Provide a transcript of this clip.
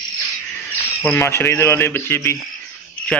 और माशाअल्लाह इधर वाले बच्चे भी।